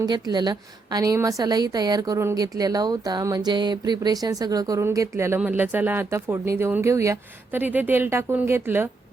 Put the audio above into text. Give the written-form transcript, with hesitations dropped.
घेतलेलं आणि मसालाही तयार करून घेतलेला होता, म्हणजे प्रिपरेशन सगळं करून घेतलेलं. म्हणलं चला आता फोडणी देऊन घेऊया. तर इथे तेल टाकून घेतलं.